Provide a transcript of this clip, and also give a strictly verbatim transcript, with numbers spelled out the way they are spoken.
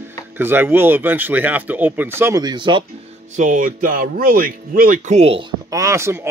'cause I will eventually have to open some of these up. So it's uh, really, really cool. Awesome.